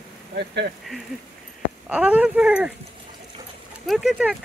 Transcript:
Right there. Oliver, look at that.